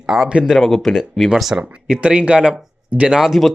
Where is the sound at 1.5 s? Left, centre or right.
Right.